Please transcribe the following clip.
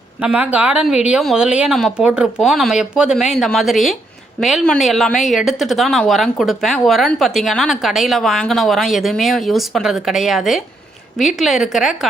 நம்ம garden video முதல்லையே நம்ம போட்டிருப்போம். நம்ம எப்போதுமே இந்த மாதிரி மேல் மண் எல்லாமே எடுத்துகிட்டு தான் நான் உரம் கொடுப்பேன். உரம்னு பார்த்திங்கன்னா நான் கடையில் வாங்கின உரம் எதுவுமே யூஸ் பண்ணுறது கிடையாது. வீட்டில் இருக்கிற.